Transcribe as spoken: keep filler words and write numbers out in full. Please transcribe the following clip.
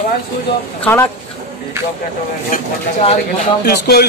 खाना इसको।